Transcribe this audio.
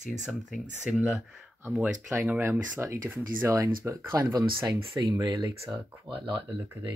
In something similar. I'm always playing around with slightly different designs, but kind of on the same theme really, because I quite like the look of these.